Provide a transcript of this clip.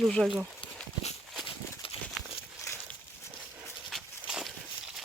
Dużego.